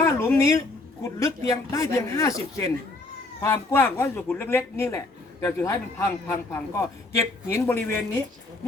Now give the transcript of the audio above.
หลุมนี้ขุดลึกเพียงได้เพียง 50 เซน ความกว้างว่าจะขุดเล็กๆนี่แหละ แต่สุดท้ายมันพังพังพังก็เก็บหินบริเวณนี้